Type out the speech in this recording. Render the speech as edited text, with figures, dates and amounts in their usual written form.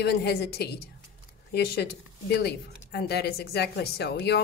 Even hesitate. You should believe, and that is exactly so. You're